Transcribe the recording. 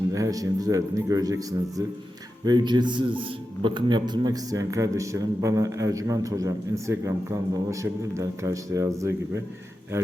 Her şeyin düzeldiğini göreceksinizdir. Ve ücretsiz bakım yaptırmak isteyen kardeşlerim bana Ercüment Hocam Instagram kanalından ulaşabilirler. Karşıda yazdığı gibi.